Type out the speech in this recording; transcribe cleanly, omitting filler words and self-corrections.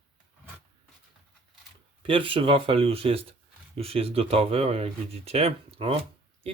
Pierwszy wafel już jest gotowy, o, jak widzicie. O. I